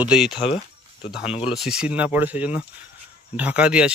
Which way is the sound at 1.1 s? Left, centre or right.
Centre.